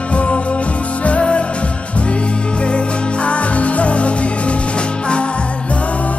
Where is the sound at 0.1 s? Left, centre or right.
Left.